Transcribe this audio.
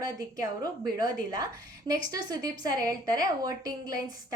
ಅವರು ಬಿಡೋದಿಲ್ಲ. Next Sudeep sir ಹೇಳ್ತಾರೆ, ವೋಟಿಂಗ್ ಲೈನ್.